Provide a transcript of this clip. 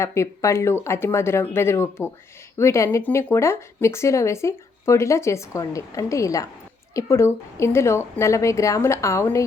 పిప్పళ్ళు, అతిమధురం, వెదురు ఉప్పు వీటన్నిటినీ కూడా మిక్సీలో వేసి పొడిలా చేసుకోండి. అంటే ఇలా. ఇప్పుడు ఇందులో 40 గ్రాముల ఆవు నెయ్యి.